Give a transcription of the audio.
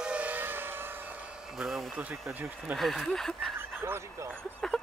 Budeme mu to říkat, že už to nehoří. Nehoří to.